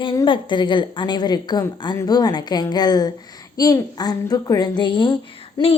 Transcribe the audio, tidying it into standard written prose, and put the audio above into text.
என் பக்தர்கள் அனைவருக்கும் அன்பு வணக்கங்கள். என் அன்பு குழந்தையே, நீ